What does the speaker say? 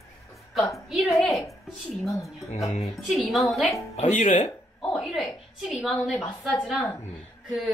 그러니까 1회에 12만 원이야. 그러니까 12만 원에 아, 1회? 어, 1회 12만 원에 마사지랑 그.